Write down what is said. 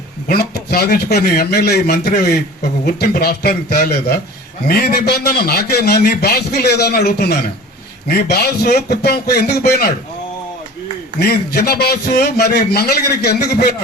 గుణం సాధించుకొని ఎమ్మెల్యే మంత్రి ఒక గుర్తింపు రాష్ట్రానికి తేలేదా? నీ నిబంధన నాకేనా, నీ బాసుకు లేదా అని అడుగుతున్నాను. నీ బాసు కుప్పంకు ఎందుకు పోయినాడు? నీ చిన్న బాసు మరి మంగళగిరికి ఎందుకు పోయినాడు?